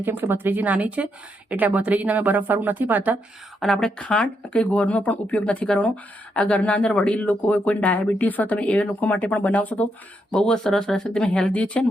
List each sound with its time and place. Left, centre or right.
0.0 s speech: centre